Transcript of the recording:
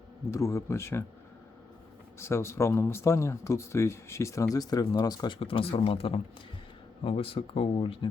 Друге плече. Все у справному стані. Тут стоїть 6 транзисторів на розкачку трансформатора. Високовольтні.